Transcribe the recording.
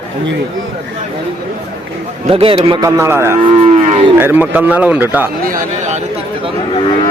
ഇതൊക്കെ എരുമക്കന്നാളാ, എരുമക്കന്നാളുണ്ട് കേട്ടാ.